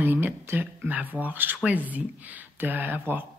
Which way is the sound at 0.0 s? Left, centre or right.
Right.